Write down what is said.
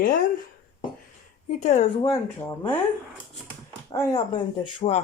I teraz włączamy, a ja będę szła.